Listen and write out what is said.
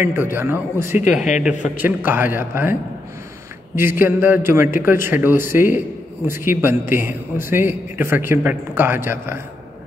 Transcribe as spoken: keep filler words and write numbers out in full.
हो जाना, उसे जो है डिफ्रैक्शन कहा जाता है, जिसके अंदर ज्योमेट्रिकल शेडो से उसकी बनते हैं, उसे डिफ्रैक्शन पैटर्न कहा जाता है।